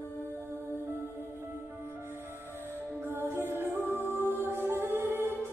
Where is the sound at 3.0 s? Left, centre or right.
Right.